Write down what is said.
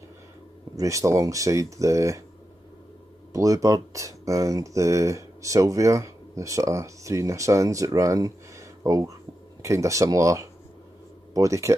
Raced alongside the Bluebird and the Silvia, the sort of three Nissans that ran, all kind of similar body kit.